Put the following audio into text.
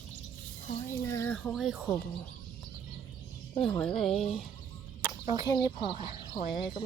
หอยนาหอยขม ไม่หอยอะไร เอาแค่นี้พอค่ะ หอยอะไรก็